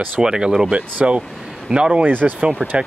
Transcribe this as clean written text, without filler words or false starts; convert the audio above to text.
Sweating a little bit. So not only is this film protected,